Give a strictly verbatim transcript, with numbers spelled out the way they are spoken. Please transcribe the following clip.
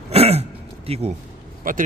띄고 배터리.